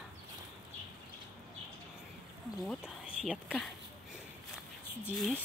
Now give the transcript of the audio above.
Вот сетка. Здесь.